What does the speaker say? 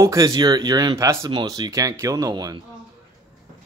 Because you're in passive mode, so you can't kill no one. Oh.